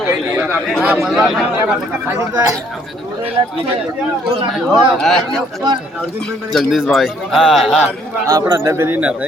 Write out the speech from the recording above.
જગદીશભાઈ. હા, આપણા ડબેરી ના.